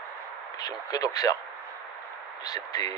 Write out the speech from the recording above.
Ils sont que d'Auxerre. De Saint.